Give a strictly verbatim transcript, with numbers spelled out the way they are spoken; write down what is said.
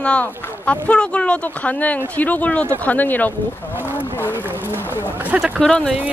앞으로 굴러도 가능, 뒤로 굴러도 가능이라고. 살짝 그런 의미.